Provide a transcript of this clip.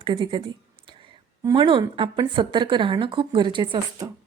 कधी कधी. म्हणून आपण सतर्क राहणं खूप गरजेचं असतं.